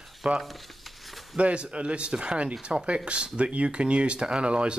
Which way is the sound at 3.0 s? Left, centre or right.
Right.